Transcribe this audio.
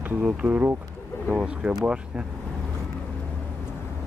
Золотой Рог, Галатская башня.